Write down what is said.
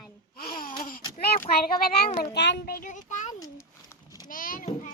แม่ขวัญก็ไปนั่งเหมือนกันไปด้วยกัน แม่หนูพา